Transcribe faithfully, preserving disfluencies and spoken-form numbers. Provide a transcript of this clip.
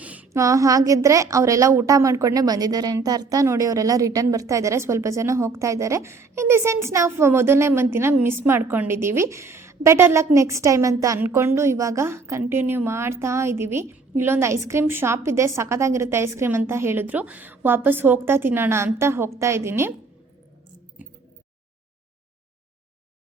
ಹಾಗಿದ್ದರೆ ಅವರೆಲ್ಲ ಊಟ ಮಾಡ್ಕೊಂಡೇ ಬಂದಿದ್ದಾರೆ ಅಂತ ಅರ್ಥ. ನೋಡಿ, ಅವರೆಲ್ಲ ರಿಟರ್ನ್ ಬರ್ತಾ ಇದ್ದಾರೆ, ಸ್ವಲ್ಪ ಜನ ಹೋಗ್ತಾ ಇದ್ದಾರೆ. In the sense ನಾವು ಮೊದಲನೇ ಮಂತಿನ ಮಿಸ್ ಮಾಡ್ಕೊಂಡಿದ್ದೀವಿ. Better luck next time ಅಂತ ಅಂದ್ಕೊಂಡು ಇವಾಗ ಕಂಟಿನ್ಯೂ ಮಾಡ್ತಾ ಇದ್ದೀವಿ. ಇಲ್ಲೊಂದು ice cream shop ಇದೆ, ಸಖತ್ತಾಗಿರುತ್ತೆ ಐಸ್ ಕ್ರೀಮ್ ಅಂತ ಹೇಳಿದ್ರು. ವಾಪಸ್ ಹೋಗ್ತಾ ತಿನ್ನೋಣ ಅಂತ ಹೋಗ್ತಾ ಇದ್ದೀನಿ.